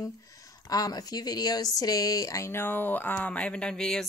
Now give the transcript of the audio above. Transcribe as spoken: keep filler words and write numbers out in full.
Um, a few videos today. I know um, I haven't done videos.